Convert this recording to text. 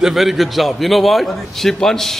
A very good job. You know why? She punched.